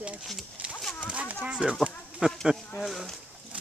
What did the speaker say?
C'est bon.